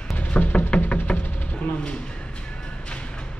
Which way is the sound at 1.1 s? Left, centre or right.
Left.